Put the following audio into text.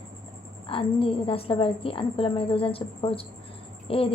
అన్ని రాశుల వారికి అనుకూలమైన రోజు అని చెప్పుకోవచ్చు. ఏది.